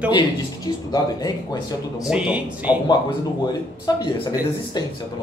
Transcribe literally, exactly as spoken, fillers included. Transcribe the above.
Então, E ele disse que tinha estudado o Enem, que conhecia todo mundo. então, Sim, sim. Alguma coisa do Juan ele sabia, sabia da existência, pelo